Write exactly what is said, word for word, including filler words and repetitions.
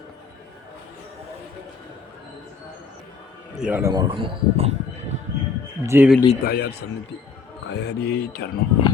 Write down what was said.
யானை வாகனம். ஜெயவல்லி தாயார் சன்னதி. தாயாரே சரணம்.